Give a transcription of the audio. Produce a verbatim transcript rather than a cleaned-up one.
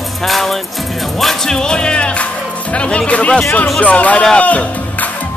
Talent. Yeah, one, two, oh yeah. And then you get a wrestling show right after.